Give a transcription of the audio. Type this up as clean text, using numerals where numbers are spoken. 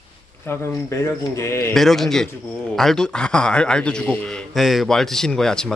닭은 매력인 게 매력인 게 알도 주고. 알도 주고. 예. 네, 뭐 알 드시는 거예요, 아침마다?